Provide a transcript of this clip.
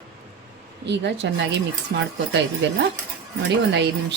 ಈಗ ಚೆನ್ನಾಗಿ ಮಿಕ್ಸ್ ಮಾಡ್ಕೋತಾ ಇದೀವಲ್ಲ ನೋಡಿ, ಒಂದು 5 ನಿಮಿಷ.